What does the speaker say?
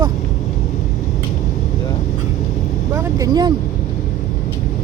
Yeah. Bakit ganyan?